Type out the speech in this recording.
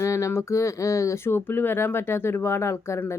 നമുക്ക് ഷോപ്പിൽ വരാൻ പറ്റാത്ത ഒരുപാട് ആൾക്കാരുണ്ടല്ലോ.